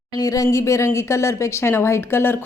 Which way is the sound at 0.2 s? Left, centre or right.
Left.